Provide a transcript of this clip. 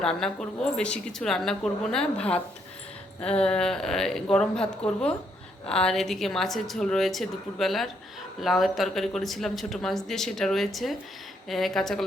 রান্না করব, বেশি কিছু রান্না করব না, ভাত, গরম ভাত করব। আর এদিকে মাছের ঝোল রয়েছে দুপুরবেলার, লাউয়ের তরকারি করেছিলাম ছোটো মাছ দিয়ে, সেটা রয়েছে, কাঁচা কলা।